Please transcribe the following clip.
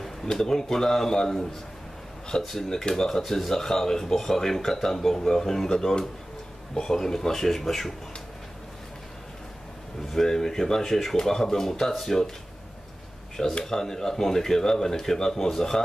מדברים כולם על חציל נקבה, חציל זכר, איך בוחרים קטן, בוחרים גדול, בוחרים את מה שיש בשוק. ומכיוון שיש כל כך הרבה מוטציות, שהזכר נראה כמו נקבה והנקבה כמו זכר.